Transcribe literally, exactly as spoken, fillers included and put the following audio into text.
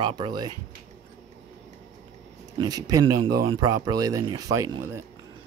Properly. And if your pin don't go in properly, then you're fighting with it.